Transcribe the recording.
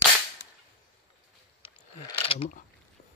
Tama.